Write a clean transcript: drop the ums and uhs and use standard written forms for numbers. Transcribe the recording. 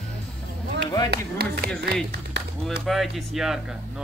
Не давайте грусти жить, улыбайтесь ярко.